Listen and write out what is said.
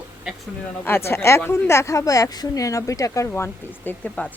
199। আচ্ছা, এখন দেখাবো 199 টাকার ওয়ান পিস, দেখতে পাচ্ছেন।